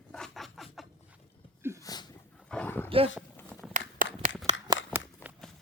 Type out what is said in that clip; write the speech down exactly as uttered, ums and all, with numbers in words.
Gel.